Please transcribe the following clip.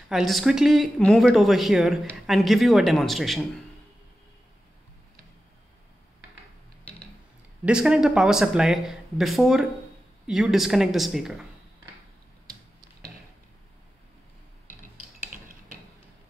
I'll just quickly move it over here and give you a demonstration. Disconnect the power supply before you disconnect the speaker.